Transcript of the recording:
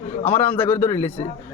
আমার আঞ্জা করে ধরে লিছে।